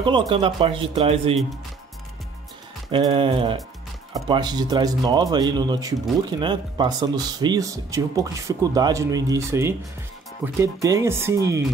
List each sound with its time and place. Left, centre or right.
0.3 s speech: centre
2.9 s speech: centre